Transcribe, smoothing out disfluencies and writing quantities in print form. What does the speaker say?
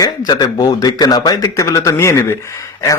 যাতে বউ দেখতে না পায়, দেখতে পেলে তো নিয়ে নেবে।